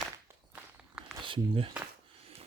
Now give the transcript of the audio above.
Şimdi.